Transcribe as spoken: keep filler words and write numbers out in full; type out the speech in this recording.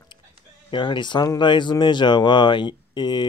やはりサンライズメジャーは、え